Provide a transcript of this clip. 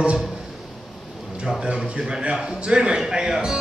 I'm gonna drop that on the kid right now. So anyway, I.